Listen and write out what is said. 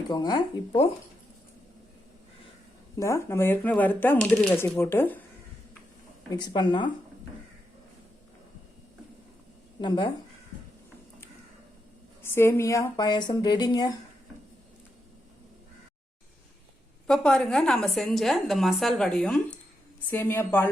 பண்ணிக்கோங்க. இப்போது இந்த நம்ம ஏற்கனவே வறுத்த முந்திரி திராட்சை போட்டு மிக்ஸ் பண்ணால் நம்ம சேமியா பாயாசம் ரெடிங்க. இப்போ பாருங்க, நாம் செஞ்ச இந்த மசால் வடையும் சேமியா பால்.